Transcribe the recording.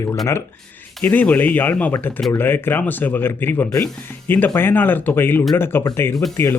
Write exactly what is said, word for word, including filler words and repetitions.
உள்ளனர். இதேவேளை யாழ் மாவட்டத்தில் உள்ள கிராம சேவகர் பிரிவொன்றில் இந்த பயனாளர் தொகையில் உள்ளடக்கப்பட்ட இருபத்தி ஏழு.